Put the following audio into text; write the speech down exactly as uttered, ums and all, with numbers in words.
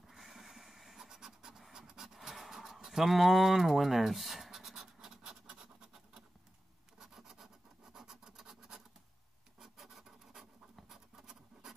Come on, winners.